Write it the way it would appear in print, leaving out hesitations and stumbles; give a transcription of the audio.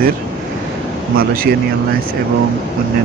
Malaysian airlines এবং অন্যান্য।